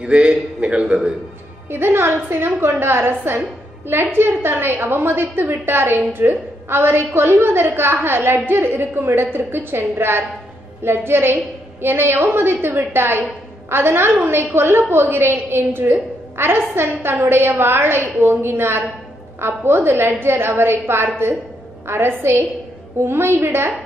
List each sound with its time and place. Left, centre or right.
0.0 s a man's voice: right
1.7 s a woman's voice: right